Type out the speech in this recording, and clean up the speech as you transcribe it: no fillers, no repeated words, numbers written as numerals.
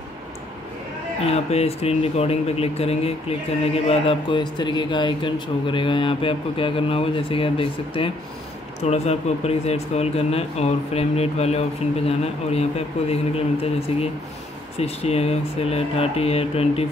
यहाँ पे screen recording पे क्लिक करेंगे। क्लिक करने के बाद आपको इस तरीके का आइकन शो करेगा। यहाँ पे आपको क्या करना होगा, जैसे कि आप देख सकते हैं, थोड़ा सा आपको ऊपर की साइड स्क्रॉल करना है और फ्रेम रेट वाले ऑप्शन पे जाना है। और यहाँ पे आपको देखने के लिए मिलता है जैसे कि 60 है, 30 है, 20।